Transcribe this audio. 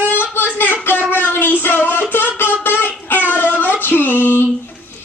Up was macaroni, so I took a bite out of a tree.